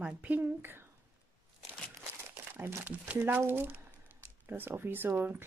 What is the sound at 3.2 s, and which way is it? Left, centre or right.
Speech, right.